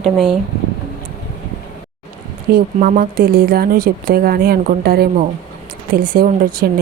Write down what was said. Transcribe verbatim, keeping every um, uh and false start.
ఈ ఉప్మా మాకు తెలియదా నువ్వు చెప్తే కానీ అనుకుంటారేమో, తెలిసే ఉండొచ్చండి.